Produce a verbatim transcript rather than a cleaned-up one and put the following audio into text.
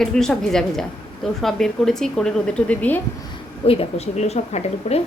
এগুলো সব ভেজা ভেজা, তো সব বের করেছি, করে রোদে টোদে দিয়ে ওই দেখো সেগুলো সব খাটের উপরে।